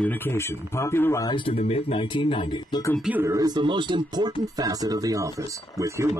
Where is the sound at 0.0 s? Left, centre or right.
Centre.